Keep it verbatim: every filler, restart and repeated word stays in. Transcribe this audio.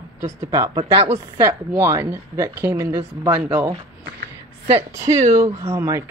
Just about. But that was set one that came in this bundle. Set two, oh my